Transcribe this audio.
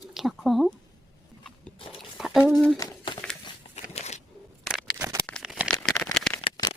이렇게 넣고 다음.